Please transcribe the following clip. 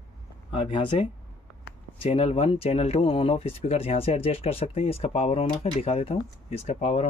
आप यहाँ से channel 1, channel 2 on off speaker यहाँ से एडजस्ट कर सकते हैं। इसका power on off है, दिखा देता हूँ। इसका पावर।